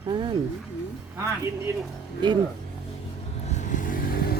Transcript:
นั่น อิน อิน อิน